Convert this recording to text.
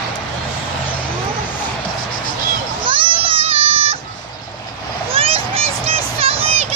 Mama! Where's Mr. Sully?